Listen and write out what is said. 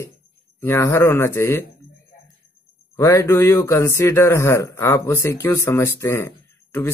यहाँ हर होना चाहिए। Why do you consider her, आप उसे क्यों समझते हैं, टू बी।